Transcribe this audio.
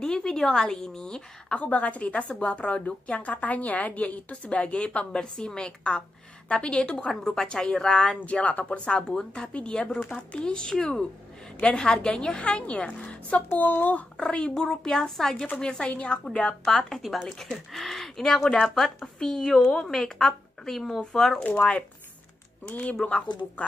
Di video kali ini, aku bakal cerita sebuah produk yang katanya dia itu sebagai pembersih make up. Tapi dia itu bukan berupa cairan, gel ataupun sabun, tapi dia berupa tisu. Dan harganya hanya Rp10.000 saja pemirsa. Ini aku dapat, dibalik. Ini aku dapat Viyo Makeup Remover Wipes. Ini belum aku buka.